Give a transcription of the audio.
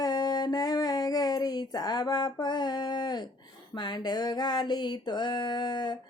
नवघरीचा बाप मांडव घालीतो.